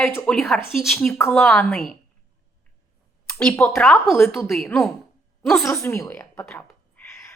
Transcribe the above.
Олігархічні клани. І потрапили туди, ну, зрозуміло, як потрапили.